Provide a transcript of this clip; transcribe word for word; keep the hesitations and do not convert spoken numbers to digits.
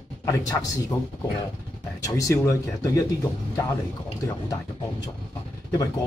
壓力測試嗰個誒取消咧，其實對於一啲用家嚟講都有好大嘅幫助啊，因為過。